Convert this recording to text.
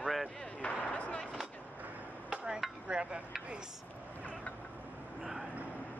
Red. Yeah. That's nice chicken. Frank, you grab that piece.